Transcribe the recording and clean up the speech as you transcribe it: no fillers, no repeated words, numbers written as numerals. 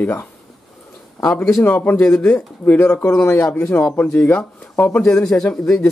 Application open ചെയ്തിട്ട് video record എന്ന് പറഞ്ഞ ഈ ആപ്ലിക്കേഷൻ ഓപ്പൺ ചെയ്യുക. ഓപ്പൺ ചെയ്തതിന് ശേഷം ഇത്